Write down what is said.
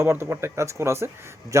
Over দোপাট্টায় কাজ করা আছে।